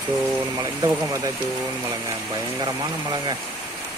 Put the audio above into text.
சோன்னு மழை, இந்த பக்கம் பார்த்தா சோன்னு மழைங்க, பயங்கரமான மழைங்க.